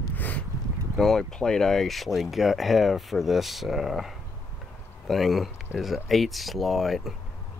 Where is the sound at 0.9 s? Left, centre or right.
Centre.